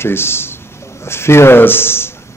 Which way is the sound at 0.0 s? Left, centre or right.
Left.